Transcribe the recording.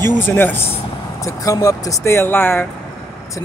Using us to come up, to stay alive, to